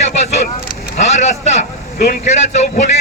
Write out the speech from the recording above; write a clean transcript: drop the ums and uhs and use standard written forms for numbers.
पासून हा रस्ता डोणखेडा चौफुली.